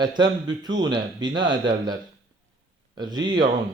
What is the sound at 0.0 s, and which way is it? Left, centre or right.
A man's voice, centre.